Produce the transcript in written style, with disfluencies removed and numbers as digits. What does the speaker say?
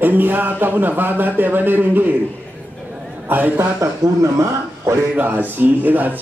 Emiaka buna father ateba nerenge ere. Aye tata kunama, kora egasi, egasi.